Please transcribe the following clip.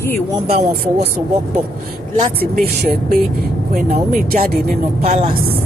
Yìí wọ́n bá wọn fọwọ́sowọ́pọ̀ láti make sure pé Queen Naomi jáde nínú palace.